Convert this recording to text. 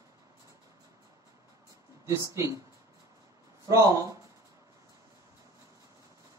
Distinct from.